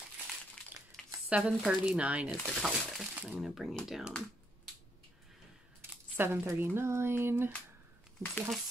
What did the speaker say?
739 is the color. I'm going to bring it down. 739. You see how